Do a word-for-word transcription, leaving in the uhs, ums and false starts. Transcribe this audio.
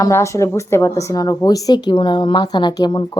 আমরা আসলে বুঝতে পারতেছি না ওনার হইছে কি, ওনার মাথা না কেমন।